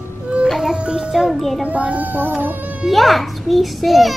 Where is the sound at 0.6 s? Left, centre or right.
Centre.